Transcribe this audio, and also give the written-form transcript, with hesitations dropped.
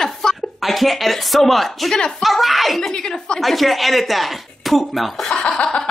I can't edit so much. We're gonna All right. And then you're gonna I can't edit that. Poop mouth.